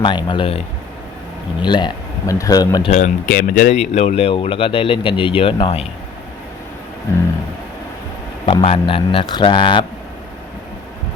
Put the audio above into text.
ใหม่มาเลย อย่างนี้แหละบันเทิงบันเทิงเกมมันจะได้เร็วๆ แล้วก็ได้เล่นกันเยอะๆหน่อย ประมาณนั้นนะครับ